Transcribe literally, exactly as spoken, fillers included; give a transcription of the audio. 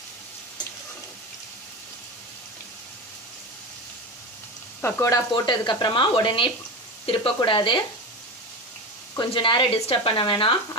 பக்கோடா போட்டதுக்கப்புறமா உடனே திருப்பக்கூடாது, கொஞ்ச நேரம் டிஸ்டர்ப் பண்ண வேணாம்.